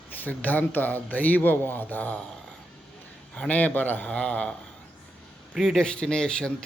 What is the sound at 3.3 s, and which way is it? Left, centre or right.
A man's voice, left.